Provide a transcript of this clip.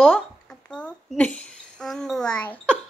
Apple. Ongwai.